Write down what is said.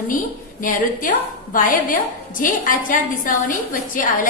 નૈઋત્ય, વાયવ્ય, જે આ ચાર દિશાઓની વચ્ચે આવેલા.